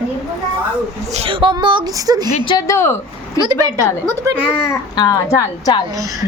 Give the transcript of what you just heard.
అమ్మో, గిచ్చుతుంది. గిచ్చొద్దు, ముద్దు పెట్టాలి. ముద్దు పెట్టు. చాలు చాలు.